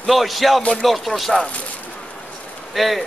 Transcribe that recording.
Noi siamo il nostro sangue. E